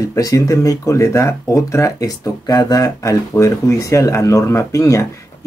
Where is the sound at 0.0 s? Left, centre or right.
Left.